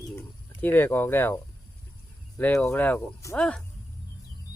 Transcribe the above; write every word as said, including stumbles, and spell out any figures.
ที่เลขออกแล้ว เลขออกแล้วก็อ่ะ